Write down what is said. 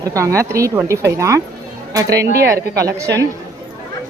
இருக்காங்க. 325 தான். ட்ரெண்டியாக இருக்குது கலெக்ஷன்.